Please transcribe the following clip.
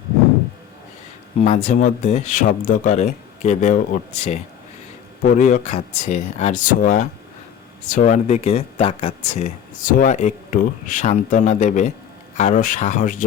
মাঝে মধ্যে শব্দ করে কেঁদেও উঠছে। পরিও খাচ্ছে আর ছোঁয়ার দিকে তাকাচ্ছে। ছোঁয়া একটু সান্ত্বনা দেবে, আরও সাহস।